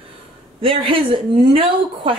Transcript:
There is no